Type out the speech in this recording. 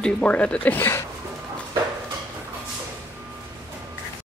Do more editing.